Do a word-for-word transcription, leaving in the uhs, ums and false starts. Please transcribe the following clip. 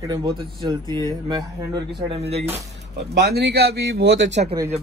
में बहुत अच्छी चलती है। मैं हैंडवर्क की साड़ियाँ मिल जाएगी। और बांधनी का भी बहुत अच्छा क्रेज है।